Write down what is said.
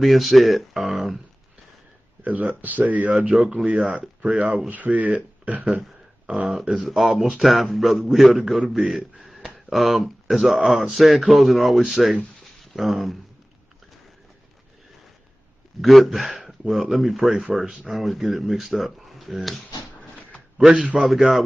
Being said, as I say jokingly, I pray I was fed. It's almost time for Brother Will to go to bed. As I say in closing, I always say, good. Well, let me pray first. I always get it mixed up. Yeah. Gracious Father God,